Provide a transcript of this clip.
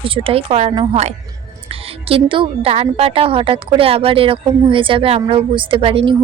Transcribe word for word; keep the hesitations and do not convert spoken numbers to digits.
কিছুটাই করানো হয়। কিন্তু ডান পাটা হঠাৎ করে আবার এরকম হয়ে যাবে আমরাও বুঝতে পারিনি।